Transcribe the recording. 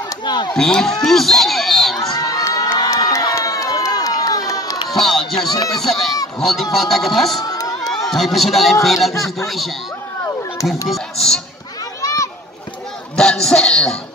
50 seconds. Foul, jersey number 7. Holding foul, Dagathas. Professional and penalty situation. 50 seconds. Danzel.